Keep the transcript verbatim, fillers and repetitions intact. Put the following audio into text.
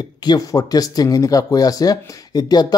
Equipped for testing, এনেকুৱা কৈ আছে। এতিয়া।